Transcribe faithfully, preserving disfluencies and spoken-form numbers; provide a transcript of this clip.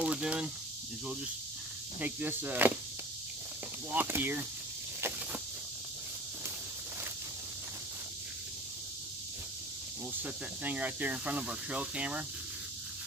What we're doing is we'll just take this uh, block here. We'll set that thing right there in front of our trail camera.